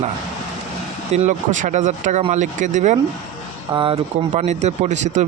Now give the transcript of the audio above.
না। 3,60,000 টাকা মালিককে দিবেন। আর কোম্পানিতে পরিচিত।